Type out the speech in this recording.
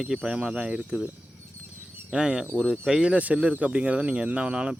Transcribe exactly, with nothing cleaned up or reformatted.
பயமாக தான் இருக்குது. ஏன்னா ஒரு கையில் செல்லு இருக்குது அப்படிங்கிறத நீங்கள் என்ன வேணாலும்.